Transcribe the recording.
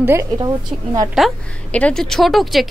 এটা হচ্ছে ইনারটা, এটা হচ্ছে ছোট চেক।